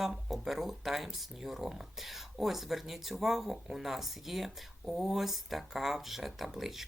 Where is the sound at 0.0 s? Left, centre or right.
Centre.